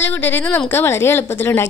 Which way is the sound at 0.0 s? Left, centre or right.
Left.